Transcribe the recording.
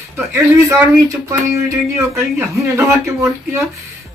तो एलविश आर्मी चुप्पा नहीं बैठेगी और कहेगी हमने दबा के वोट किया।